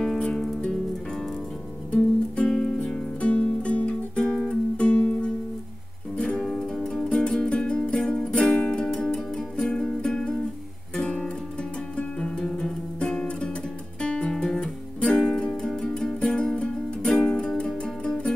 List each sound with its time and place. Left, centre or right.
1.9 s music: centre
14.0 s guitar: left
15.1 s music: centre